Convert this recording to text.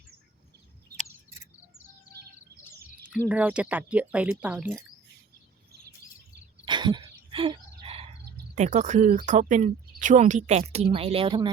เราจะตัดเยอะไปหรือเปล่าเนี่ย แต่ก็คือเขาเป็นช่วงที่แตกกิ่งใหม่แล้วทั้งนั้น